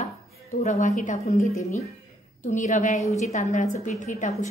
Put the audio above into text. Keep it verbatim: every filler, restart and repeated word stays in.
तो रवाही टाकून घेते मी. तुम्ही रव्याऐवजी तांदळाचं पीठही टाकू शकता.